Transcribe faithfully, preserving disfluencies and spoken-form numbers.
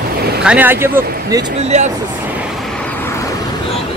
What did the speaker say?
Qani aka, bu necha pul deyapsiz?